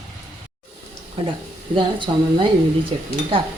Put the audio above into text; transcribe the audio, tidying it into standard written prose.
കണ്ടോ, ഇതാണ് ചുമന്ന ഇമിലി ചട്നി കേട്ടോ.